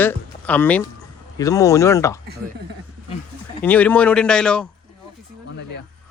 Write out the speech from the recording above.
അമ്മയും ഇത് മോനും ഉണ്ടോ? ഇനി ഒരു മോനൂടി ഉണ്ടായാലോ?